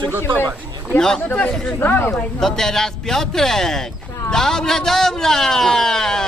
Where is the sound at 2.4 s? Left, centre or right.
Centre.